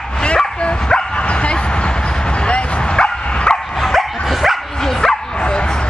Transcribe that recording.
Rechter, rechts, rechts. Après, en fait.